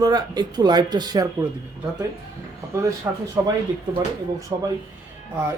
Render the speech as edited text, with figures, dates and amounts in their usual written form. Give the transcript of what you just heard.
আপনারা একটু লাইভটা শেয়ার করে দিবেন, যাতে আপনাদের সাথে সবাই দেখতে পারে এবং সবাই।